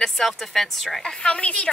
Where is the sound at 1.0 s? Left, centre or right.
Left.